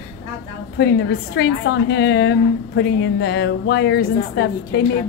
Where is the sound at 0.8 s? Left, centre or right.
Left.